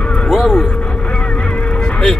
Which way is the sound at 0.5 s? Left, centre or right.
Left.